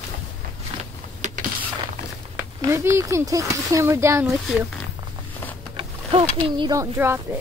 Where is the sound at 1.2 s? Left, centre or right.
Right.